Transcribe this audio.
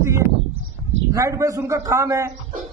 है, right base उनका काम है।